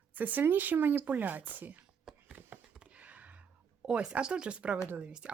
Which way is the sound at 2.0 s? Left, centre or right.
Centre.